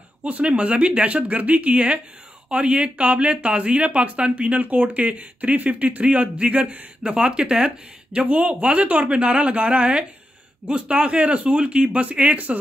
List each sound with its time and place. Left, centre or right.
0.2 s speech: right